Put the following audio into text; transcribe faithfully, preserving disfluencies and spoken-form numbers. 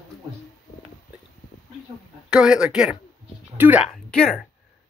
Go, Hitler, get him. Do that. Get her.